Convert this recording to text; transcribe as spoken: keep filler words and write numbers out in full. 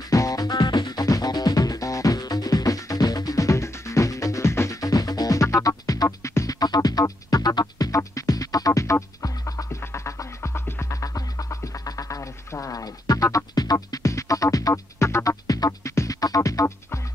Out of sight.